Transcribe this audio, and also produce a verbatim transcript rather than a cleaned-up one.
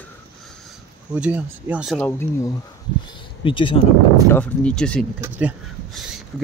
मुझे यहाँ से यहाँ से अलाउड ही नहीं होगा, नीचे से आना पड़ेगा, फटाफट नीचे से ही निकलते हैं।